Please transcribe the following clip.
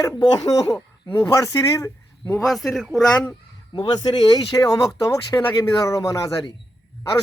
বড় মুফাসসিরির কোরআন, মুফাসসিরি এই সেই অমক তমক, সে নাকি মিজানুর রহমান আজহারি। আর।